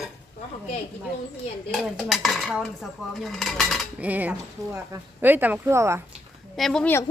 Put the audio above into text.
เพราะเขาแก่กินอยู่โรงเรียนเด้ เพื่อนที่มากินข้าวนำสะพร้อมยังเฮียน แม่ ตำทั่วก็ เฮ้ยแต่มาครัวว่ะแม่บ่มี